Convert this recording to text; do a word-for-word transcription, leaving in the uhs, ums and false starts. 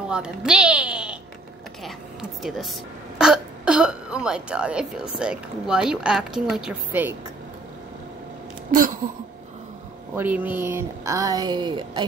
Okay, let's do this. Oh my dog, I feel sick. Why are you acting like you're fake? What do you mean? I I